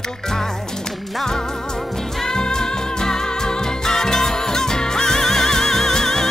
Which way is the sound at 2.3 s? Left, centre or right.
Left.